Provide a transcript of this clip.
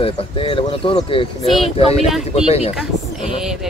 De pastel, bueno, todo lo que generalmente hay en este tipo de peñas. Típicas,